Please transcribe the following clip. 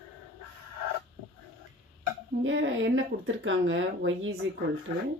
இங்கே என்ன கொடுத்துருக்காங்க? Y is equal to